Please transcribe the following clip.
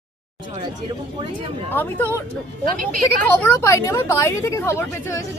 ছড়াচ্ছি, এরকম করেছি আমরা। আমি তো ওর মুখ থেকে খবরও পাইনি, আমার বাইরে থেকে খবর পেতে হয়েছে।